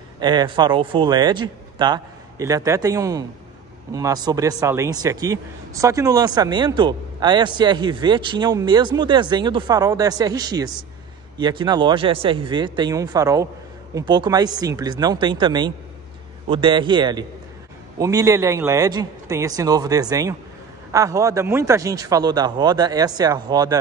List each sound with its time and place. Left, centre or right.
0.2 s a man's voice: centre